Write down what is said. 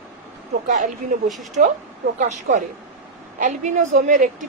Albino বৈশিষ্ট্য প্রকাশ করে। অ্যালবিনোজমের একটি